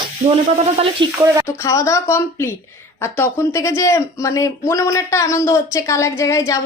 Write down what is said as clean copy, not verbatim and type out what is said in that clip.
ধনে পাতাটা তাহলে ঠিক করে তো খাওয়া দাওয়া কমপ্লিট। আর তখন থেকে যে মানে মনে মনে একটা আনন্দ হচ্ছে কাল এক জায়গায় যাব।